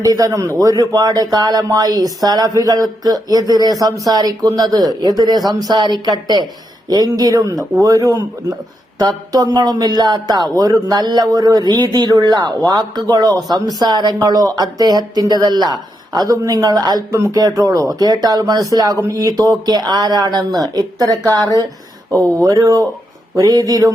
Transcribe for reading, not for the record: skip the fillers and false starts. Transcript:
പണ്ഡിതനും ഒരുപാട് കാലമായി സലഫികൾക്ക് എതിരെ സംസാരിക്കുന്നത്, എതിരെ സംസാരിക്കട്ടെ, എങ്കിലും ഒരു തത്വങ്ങളുമില്ലാത്ത ഒരു നല്ല ഒരു രീതിയിലുള്ള വാക്കുകളോ സംസാരങ്ങളോ അദ്ദേഹത്തിന്റെതല്ല. അതും നിങ്ങൾ അല്പം കേട്ടോളൂ. കേട്ടാൽ മനസ്സിലാകും ഈ തോക്കെ ആരാണെന്ന്. ഇത്തരക്കാർ ഒരു രീതിയിലും.